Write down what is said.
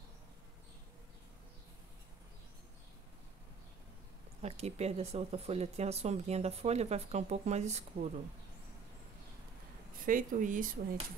Aqui perto dessa outra folha tem a sombrinha da folha, vai ficar um pouco mais escuro. Feito isso, a gente